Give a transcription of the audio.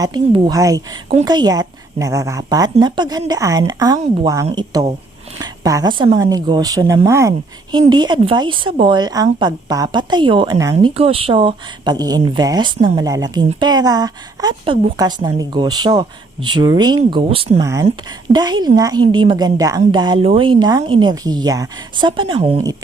Ating buhay, kung kaya't nararapat na paghandaan ang buwang ito. Para sa mga negosyo naman, hindi advisable ang pagpapatayo ng negosyo, pag-i-invest ng malalaking pera at pagbukas ng negosyo during Ghost Month dahil nga hindi maganda ang daloy ng enerhiya sa panahong ito.